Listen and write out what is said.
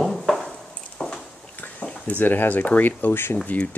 Is that it has a great ocean view.